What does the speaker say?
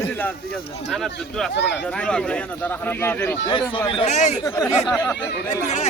না, না, দূর আছে বেটা।